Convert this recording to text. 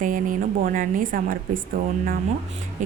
నేను బోనాన్ని సమర్పిస్తూ ఉన్నాము.